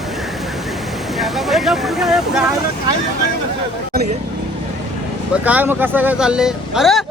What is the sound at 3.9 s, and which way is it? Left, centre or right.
Vehicle, right.